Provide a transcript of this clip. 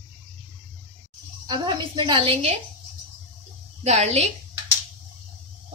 अब हम इसमें डालेंगे गार्लिक।